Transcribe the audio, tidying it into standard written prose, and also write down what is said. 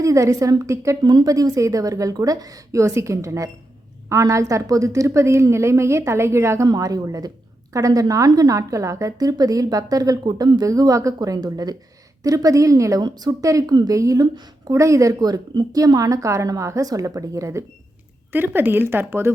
தரிசனம் டிக்கெட் முன்பதிவு செய்தவர்கள் கூட யோசிக்கின்றனர். ஆனால் தற்போது திருப்பதியில் நிலைமையே தலைகீழாக மாறியுள்ளது. கடந்த 4 நாட்களாக திருப்பதியில் பக்தர்கள் கூட்டம் வெகுவாக குறைந்துள்ளது. திருப்பதியில் நிலவும் சுட்டெரிக்கும் வெயிலும் கூட இதற்கு ஒரு முக்கியமான காரணமாக சொல்லப்படுகிறது. திருப்பதியில் தற்போது.